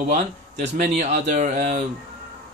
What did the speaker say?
One. There's many other.